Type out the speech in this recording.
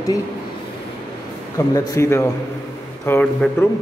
Come, let's see the third bedroom.